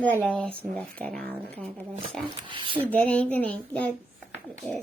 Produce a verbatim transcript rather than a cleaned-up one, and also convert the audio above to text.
Böyle resim defteri aldık arkadaşlar. Bir de renkli renkli.